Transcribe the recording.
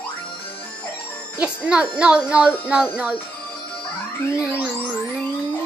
Yes, no, no, no, no, no. No, no, no, no.